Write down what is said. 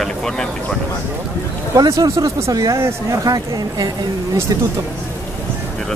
California, en Tijuana. ¿Cuáles son sus responsabilidades, señor Hank, en el instituto? Mi